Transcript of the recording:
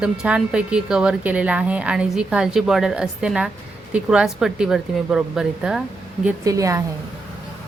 एकदम छानपैकी कवर केलेला आहे आणि जी खालची बॉर्डर असते ना, ती क्रॉस पट्टीवरती मी बरोबर इथं घेतलेली आहे.